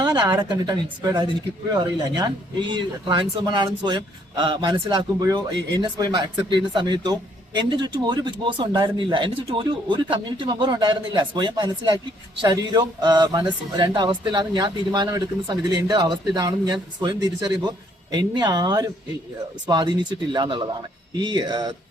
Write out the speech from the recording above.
ഞാൻ ആരെ കണ്ടിട്ടാണ് ഇൻസ്പയർഡ് ആയത് എനിക്ക് ഇപ്പോഴും അറിയില്ല. ഞാൻ ഈ ട്രാൻസ് വുമൺ ആണെന്ന് സ്വയം മനസ്സിലാക്കുമ്പോഴോ എന്നെ സ്വയം അക്സെപ്റ്റ് ചെയ്യുന്ന സമയത്തോ എന്റെ ചുറ്റും ഒരു ബിഗ് ബോസ് ഉണ്ടായിരുന്നില്ല. എന്റെ ചുറ്റും ഒരു കമ്മ്യൂണിറ്റി മെമ്പറും ഉണ്ടായിരുന്നില്ല. സ്വയം മനസ്സിലാക്കി ശരീരവും മനസ്സും രണ്ടവസ്ഥയിലാണ് ഞാൻ തീരുമാനമെടുക്കുന്ന സമയത്തിൽ എന്റെ അവസ്ഥ ഇതാണെന്ന് ഞാൻ സ്വയം തിരിച്ചറിയുമ്പോൾ എന്നെ ആരും സ്വാധീനിച്ചിട്ടില്ല എന്നുള്ളതാണ്. ഈ